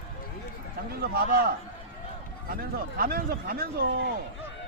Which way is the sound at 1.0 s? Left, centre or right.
Right.